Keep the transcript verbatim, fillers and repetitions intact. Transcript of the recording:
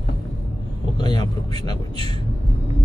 होगा यहाँ पर कुछ ना कुछ।